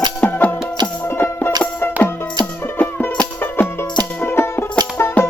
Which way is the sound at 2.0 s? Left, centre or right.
Left.